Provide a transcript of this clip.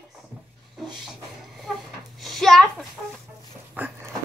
Chef.